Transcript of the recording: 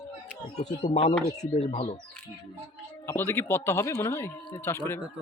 এই কচুর তো মানও দেখছি বেশ ভালো। আপনাদের কি পত্তা হবে মনে হয় চাষ করে?